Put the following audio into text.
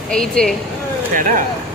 এই যে।